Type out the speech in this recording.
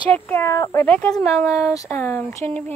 Check out Rebecca's Mellows, Trinity.